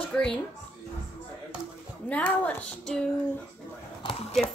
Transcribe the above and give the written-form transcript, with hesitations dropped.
Green. Now let's do different.